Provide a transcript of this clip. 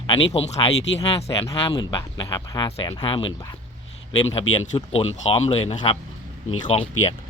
อันนี้ผมขายอยู่ที่ 550,000 บาทนะครับ 550,000 บาท เล่มทะเบียนชุดโอนพร้อมเลยนะครับ มีกองเปียก